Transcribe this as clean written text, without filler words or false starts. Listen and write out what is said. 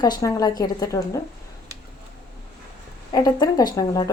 കഷ്ണങ്ങളാക്കി എടുത്തിട്ടുണ്ട്. ഇടത്തരം കഷ്ണങ്ങളാട്ടോ.